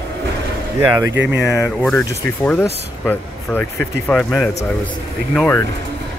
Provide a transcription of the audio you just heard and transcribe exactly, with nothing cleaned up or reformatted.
Yeah, they gave me an order just before this, but for like fifty-five minutes I was ignored.